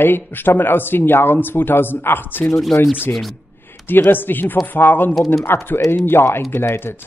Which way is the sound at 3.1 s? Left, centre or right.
Centre.